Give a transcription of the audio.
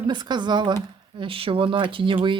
Не сказала, що вона тіньовий.